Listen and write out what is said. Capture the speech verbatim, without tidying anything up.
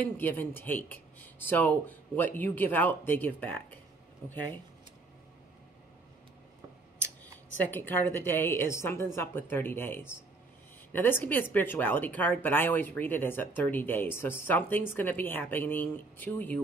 Give and take. So what you give out, they give back. Okay? Second card of the day is something's up with thirty days. Now, this can be a spirituality card, but I always read it as a thirty days. So something's gonna be happening to you.